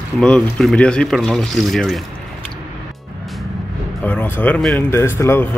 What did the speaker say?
Nomás lo exprimiría así, pero no lo exprimiría bien. A ver, vamos a ver, miren, de este lado fue.